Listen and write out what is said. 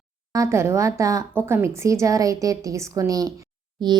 ఆ తరువాత ఒక మిక్సీ జార్ అయితే తీసుకుని.